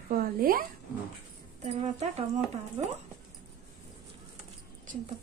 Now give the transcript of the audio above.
పెట్టుకోవాలి. తర్వాత టమోటాలు, చింతపండు.